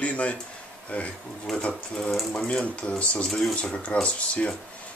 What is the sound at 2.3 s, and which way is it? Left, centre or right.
Speech, centre.